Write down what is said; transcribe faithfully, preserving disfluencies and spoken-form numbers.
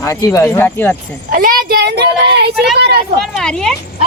સાચી વાત હો. સાચી વાત છે. અલ્યા જયેન્દ્રભાઈ, અહીં શું કરો છો? મારીએ.